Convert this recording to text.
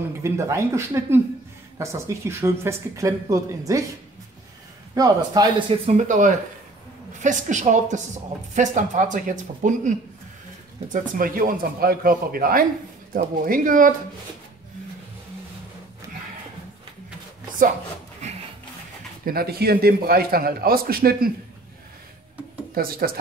Gewinde reingeschnitten, dass das richtig schön festgeklemmt wird in sich. Ja, das Teil ist jetzt nun mittlerweile festgeschraubt, das ist auch fest am Fahrzeug jetzt verbunden. Jetzt setzen wir hier unseren Prallkörper wieder ein, da wo er hingehört. So, den hatte ich hier in dem Bereich dann halt ausgeschnitten, dass ich das